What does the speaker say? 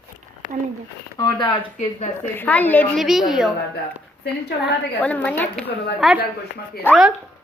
Ben de Orada azıcık gezdiler, sevdiler. Şu an leblebi yiyor. Oralarda. Senin çamalar da gelsin. Oğlum manyak. Kız oralar Ver. güzel koşmak yeri. Al.